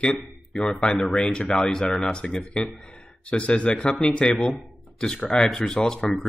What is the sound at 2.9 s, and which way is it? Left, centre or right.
Speech, left.